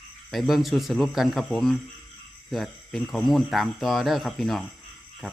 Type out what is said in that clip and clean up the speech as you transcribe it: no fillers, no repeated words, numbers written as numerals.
ไปเบิ้งชุดสรุปกันครับผม เพื่อเป็นข้อมูลตามต่อเด้อครับพี่น้องครับ